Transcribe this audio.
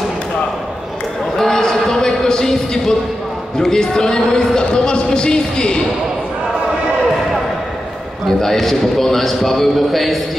Jeszcze Tomek Kosiński po drugiej stronie boiska. Tomasz Kosiński. Nie daje się pokonać Paweł Bocheński.